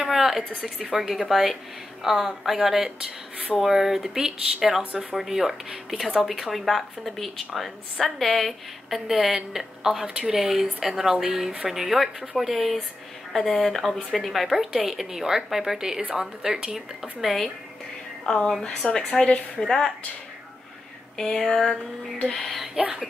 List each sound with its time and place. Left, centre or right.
0.0 s a sound: centre
0.8 s speech: centre
18.2 s a woman's voice: centre
18.8 s speech: left
19.6 s speech: centre
21.2 s speech: centre
22.2 s speech: centre
22.8 s speech: centre